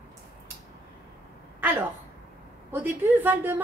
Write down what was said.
Alors, au début, Valdemar